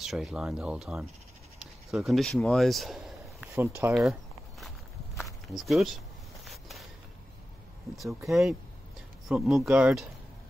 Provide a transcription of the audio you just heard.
Straight line the whole time. So condition wise, front tire is good. It's okay. Front mudguard.